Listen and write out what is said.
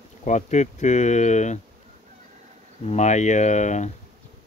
Cu atât mai